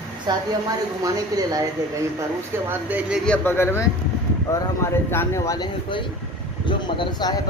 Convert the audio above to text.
साथ ही हमारे घुमाने के लिए लाए थे कहीं पर। उसके बाद देख लीजिए बगल में और हमारे जानने वाले हैं कोई जो मदरसा है।